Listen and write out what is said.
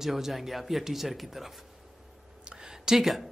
हो जाएंगे आप या टीचर की तरफ, ठीक है।